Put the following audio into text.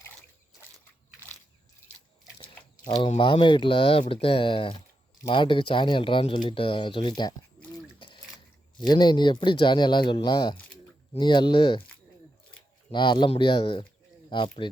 அவங்க மாமன் வீட்டில் அப்படித்தான் மாட்டுக்கு சாணி அள்ளுறான்னு சொல்லிட்டேன். என்ன நீ எப்படி சாணி எல்லாம் சொல்லலாம், நீ அள்ளு, நான் அள்ள முடியாது அப்படி.